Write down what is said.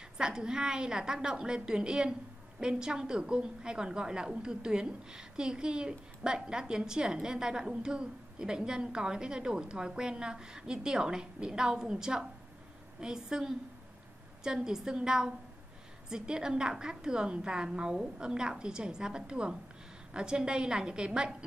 Dạng thứ hai là tác động lên tuyến yên bên trong tử cung hay còn gọi là ung thư tuyến. Thì khi bệnh đã tiến triển lên giai đoạn ung thư thì bệnh nhân có những cái thay đổi thói quen đi tiểu này, bị đau vùng chậu, hay sưng chân thì sưng đau, dịch tiết âm đạo khác thường và máu âm đạo thì chảy ra bất thường. Ở trên đây là những cái bệnh.